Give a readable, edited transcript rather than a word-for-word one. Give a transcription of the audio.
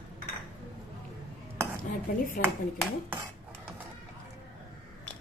Add பண்ணி fry பண்ணிக்கணும்.